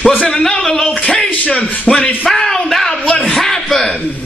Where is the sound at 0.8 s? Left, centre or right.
Left.